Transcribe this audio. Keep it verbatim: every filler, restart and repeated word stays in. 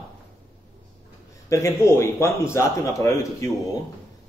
Perché voi quando usate una priority queue.